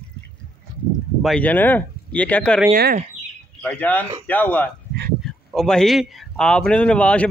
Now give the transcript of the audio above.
भाईजान, ये क्या कर रही हैं? भाईजान, क्या हुआ? ओ भाई, आपने तो नवाज।